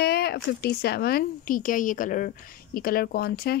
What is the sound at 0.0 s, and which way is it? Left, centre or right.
Speech, left.